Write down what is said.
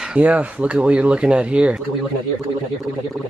Yeah, look at what you're looking at here. Look at what you're looking at here. Look at what you're looking at here. Look at what you're looking at here.